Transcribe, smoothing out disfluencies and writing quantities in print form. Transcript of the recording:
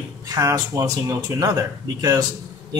pass one signal to another, because